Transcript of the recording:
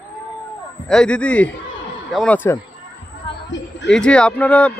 এই দিদি, কেমন আছেন? এই যে আপনারা